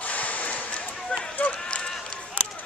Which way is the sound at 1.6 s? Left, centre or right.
Centre.